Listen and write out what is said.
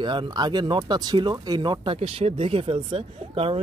আগে নটটা ছিল, এই নটটাকে সে দেখে ফেলছে, কারণ।